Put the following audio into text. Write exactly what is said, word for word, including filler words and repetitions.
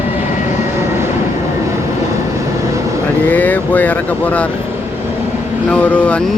அப்படியே போய் இறக்க போகிறார். இன்னும் ஒரு அஞ்சு.